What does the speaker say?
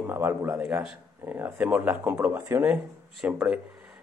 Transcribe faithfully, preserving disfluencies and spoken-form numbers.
Válvula de gas. Eh, hacemos las comprobaciones siempre.